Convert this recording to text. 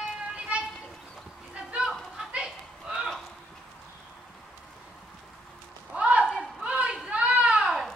Les bêtes, les abdos contractés. Oh, c'est beau, Isole.